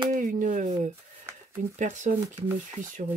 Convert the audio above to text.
Une personne qui me suit sur